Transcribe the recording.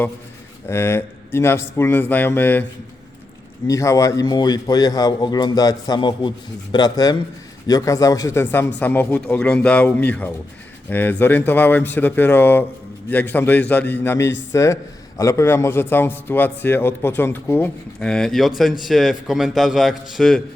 I nasz wspólny znajomy Michała i mój pojechał oglądać samochód z bratem i okazało się, że ten sam samochód oglądał Michał. Zorientowałem się dopiero, jak już tam dojeżdżali na miejsce, ale opowiem może całą sytuację od początku i ocencie w komentarzach, czy